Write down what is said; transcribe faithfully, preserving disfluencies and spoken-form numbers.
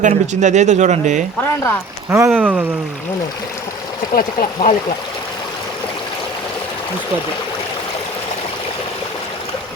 కనిపించింది, అదేదో చూడండి. చిక్కల చిక్కల బాగా చిక్కల. చూసుకోవద్దు.